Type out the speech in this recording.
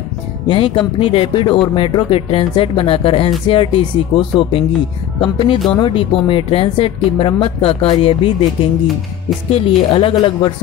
यहीं company rapid और metro के ट्रेन सेट बनाकर NCRTC को सौंपेंगी। कंपनी दोनों डिपो में ट्रेन सेट की मरम्मत का कार्य भी देखेंगी। इसके लिए अलग अलग वर्कशॉप।